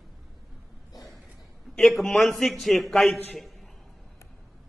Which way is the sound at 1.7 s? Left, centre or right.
Centre.